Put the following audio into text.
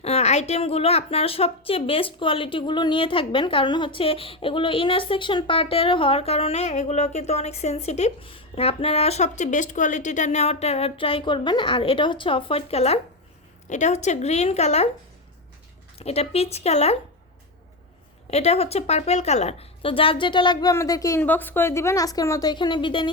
আইটেমগুলো আপনারা সবচেয়ে বেস্ট কোয়ালিটিগুলো নিয়ে থাকবেন, কারণ হচ্ছে এগুলো ইনার সেকশন পার্টের হওয়ার কারণে এগুলো কিন্তু অনেক সেন্সিটিভ। আপনারা সবচেয়ে বেস্ট কোয়ালিটিটা নেওয়ার ট্রাই করবেন। আর এটা হচ্ছে off white colour, এটা হচ্ছে গ্রিন কালার, এটা পিচ কালার, এটা হচ্ছে পার্পেল কালার। তো যার যেটা লাগবে আমাদেরকে ইনবক্স করে দিবেন। আজকের মতো এখানে বিদায়।